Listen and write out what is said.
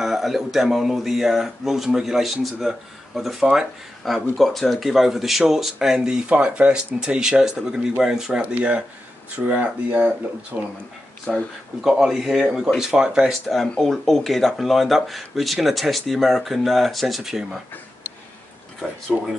A little demo on all the rules and regulations of the fight. We've got to give over the shorts and the fight vest and t-shirts that we're going to be wearing throughout the little tournament. So we've got Ollie here and we've got his fight vest all geared up and lined up. We're just going to test the American sense of humour. Okay, so what we're going